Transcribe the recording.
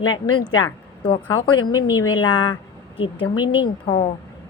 และเนื่องจากตัวเขาก็ยังไม่มีเวลา จิตยังไม่นิ่งพอ